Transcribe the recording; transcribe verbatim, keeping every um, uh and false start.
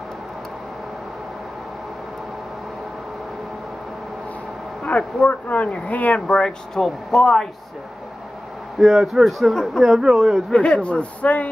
Like working on your handbrakes to a bicycle. Yeah, it's very similar. Yeah, it really is. It's very similar. It's The same.